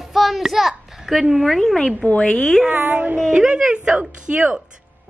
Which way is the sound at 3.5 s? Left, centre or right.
Right.